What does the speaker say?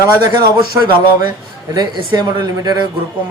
চালায় দেখেন, অবশ্যই ভালো হবে। এটা এসিআই মোটর লিমিটেডের গ্রুপ।